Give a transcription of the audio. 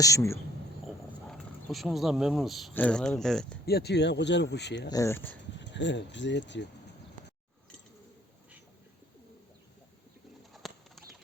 Karışmıyor. Kuşumuzdan memnunuz. Caner'im. Evet, evet, Yetiyor ya koca kuşu ya. evet. Bize yetiyor.